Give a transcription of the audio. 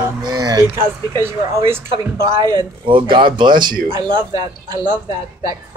Man. Because you were always coming by and well, God bless you. I love that. I love that.